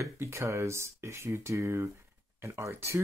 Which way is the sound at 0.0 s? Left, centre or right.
Right.